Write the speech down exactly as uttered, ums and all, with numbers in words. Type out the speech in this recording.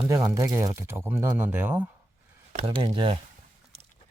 한 병 안 되게 이렇게 조금 넣었는데요. 그러면 이제.